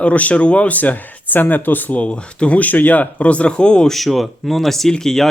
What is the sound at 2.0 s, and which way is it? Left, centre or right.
Speech, left.